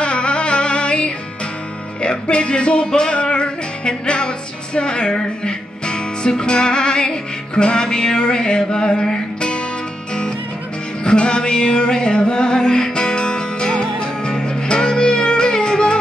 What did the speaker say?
Yeah, bridges will burn, and now it's your turn to cry. Cry me a river. Cry me a river. Cry me a river.